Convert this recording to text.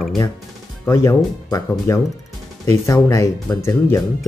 Nha, có dấu và không dấu. Thì sau này mình sẽ hướng dẫn.